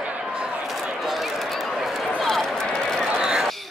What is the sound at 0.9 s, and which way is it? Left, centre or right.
Run, centre.